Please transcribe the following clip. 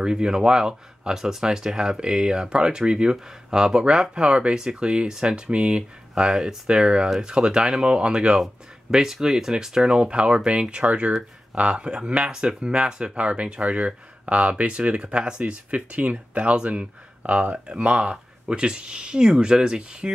Review in a while, so it's nice to have a product review. But RavPower basically sent me, it's called a Dynamo on the Go. Basically, it's an external power bank charger, a massive, massive power bank charger. Basically, the capacity is 15,000 mAh, which is huge. That is a